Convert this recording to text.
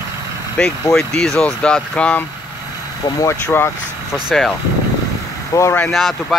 BigBoyDiesels.com for more trucks for sale. Call right now to buy.